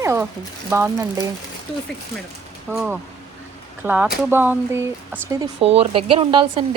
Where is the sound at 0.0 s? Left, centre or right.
Centre.